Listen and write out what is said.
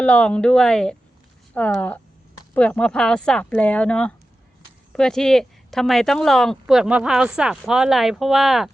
ลองด้วย เปลือกมะพร้าวสับแล้วเนาะ เพื่อที่ทำไมต้องลองเปลือกมะพร้าวสับเพราะอะไรเพราะว่า